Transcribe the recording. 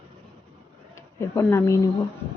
এরপর নামিয়ে নেব।